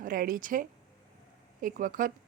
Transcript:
Ready છે. એક વખત.